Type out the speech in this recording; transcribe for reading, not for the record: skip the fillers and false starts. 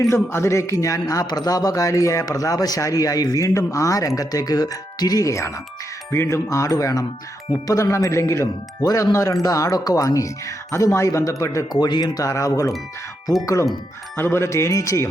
വീണ്ടും അതിലേക്ക് ഞാൻ ആ പ്രതാപശാലിയായി വീണ്ടും ആ രംഗത്തേക്ക് തിരിയുകയാണ്. വീണ്ടും ആട് വേണം. 30 എണ്ണമില്ലെങ്കിലും ഒരെണ്ണോ രണ്ടോ ആടൊക്കെ വാങ്ങി അതുമായി ബന്ധപ്പെട്ട് കോഴിയും താറാവുകളും പൂക്കളും അതുപോലെ തേനീച്ചയും.